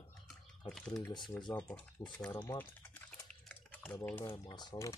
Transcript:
открыли свой запах, вкус и аромат. Добавляем масло. Вот.